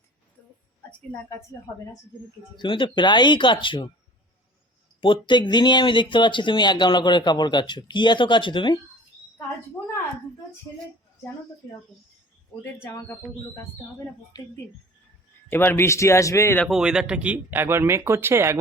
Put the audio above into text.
তো আজকে না কাচলে হবে না, সেজন্য কেচে। তুমি তো প্রায়ই কাচছো, প্রত্যেক দিনই আমি দেখতে পাচ্ছি তুমি এক গামলা করে কাপড় কাচছো। কি এত কাচো তুমি? কাচবো না, দুটো ছেলে জানো তো কিরকম, ওদের জামা কাপড়গুলো কাচতে হবে না প্রত্যেক দিন। এবার বৃষ্টি আসবে, এই দেখো ওয়েদারটা কি, একবার মেঘ করছে একবার।